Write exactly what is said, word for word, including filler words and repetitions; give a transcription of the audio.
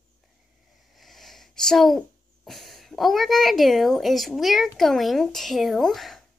So what we're gonna do is we're going to